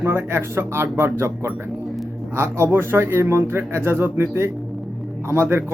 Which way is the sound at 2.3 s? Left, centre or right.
Right.